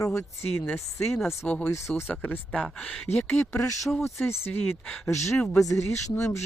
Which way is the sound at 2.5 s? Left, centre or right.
Left.